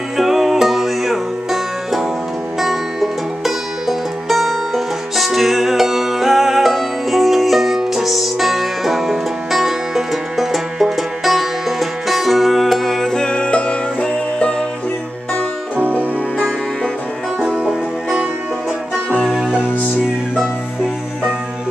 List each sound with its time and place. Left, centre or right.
0.2 s music: centre
13.1 s music: centre
15.8 s music: right
19.2 s music: centre